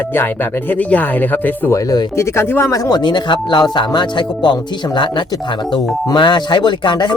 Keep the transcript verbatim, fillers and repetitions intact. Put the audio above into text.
ใหญ่แบบในเทพนิยายเลยครับสวยๆเลย กิจกรรมที่ว่ามาทั้งหมดนี้นะครับเราสามารถใช้คูปองที่ชำระณจุดผ่านประตู มาใช้บริการได้ทั้ง